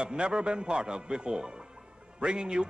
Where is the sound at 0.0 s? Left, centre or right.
Right.